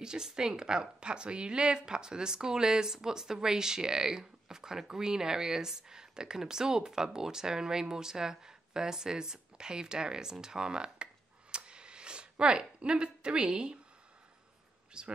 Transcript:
You just think about perhaps where you live, perhaps where the school is, what's the ratio of kind of green areas that can absorb floodwater and rainwater versus paved areas and tarmac. Right, number three, just